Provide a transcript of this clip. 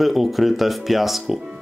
Ukryte w piasku.